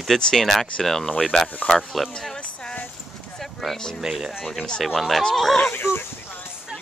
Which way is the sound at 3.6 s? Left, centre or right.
Centre.